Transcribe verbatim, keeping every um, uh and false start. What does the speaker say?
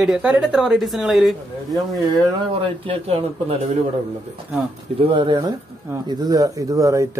Caladium എത്ര varieties നിങ്ങളെ കയ്യില്? കലേഡിയം ഏഴ് വെറൈറ്റി ആയിട്ടാണ് ഇപ്പൊ നിലവിൽ ഇവിടെ ഉള്ളത്. ഇത് വേറെയാണ്, ഇത് ഇത് വേറെ.